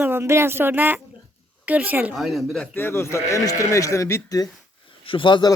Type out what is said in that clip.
Zaman biraz sonra görüşelim. Aynen biraz. Değerli dostlar, emiştirme işlemi bitti. Şu fazlalık.